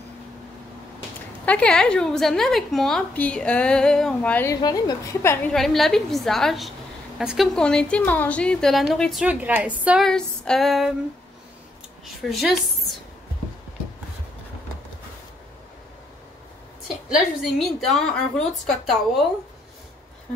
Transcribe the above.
Ok, je vais vous amener avec moi, puis je vais aller me préparer, je vais aller me laver le visage. Parce que comme qu'on a été manger de la nourriture graisseuse, je veux juste... Tiens, là je vous ai mis dans un rouleau de Scott Towel.